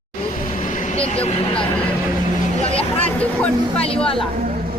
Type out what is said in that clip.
त्यांच्या ఎకరానికి 1 కోటి రూపాయలు ఇవ్వాలా.